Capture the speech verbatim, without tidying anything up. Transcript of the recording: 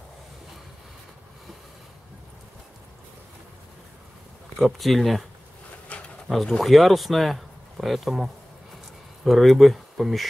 Коптильня у нас двухъярусная, поэтому рыбы помещаются.